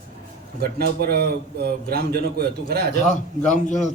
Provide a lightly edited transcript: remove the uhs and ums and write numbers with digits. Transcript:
ઘટના ઉપર ગ્રામજનો કોઈ હતું ખરા હાજર? હા, ગામજનો.